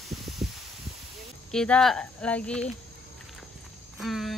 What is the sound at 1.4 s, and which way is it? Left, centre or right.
Speech, centre.